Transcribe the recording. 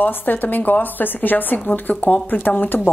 Gosta, eu também gosto. Esse aqui já é o segundo que eu compro, então muito bom.